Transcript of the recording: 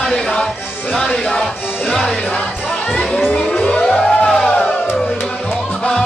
La-di-da, la-di-da, la-di-da.